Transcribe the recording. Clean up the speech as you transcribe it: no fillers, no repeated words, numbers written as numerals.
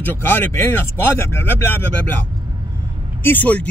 Giocare bene la squadra, bla bla bla bla bla bla. I soldi.